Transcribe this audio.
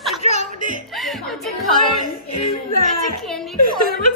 I dropped it. It's a cone. It's a candy corn.